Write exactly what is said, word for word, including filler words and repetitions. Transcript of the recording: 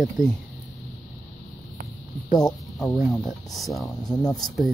Get the belt around it, so there's enough space.